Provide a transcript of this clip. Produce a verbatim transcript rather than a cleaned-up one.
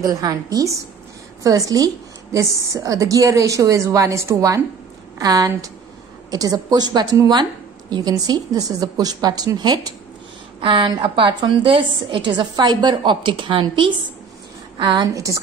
Handpiece. Firstly, this uh, the gear ratio is one is to one and it is a push button one. You can see this is the push button head, and apart from this, it is a fiber optic handpiece and it is